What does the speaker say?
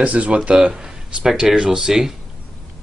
This is what the spectators will see.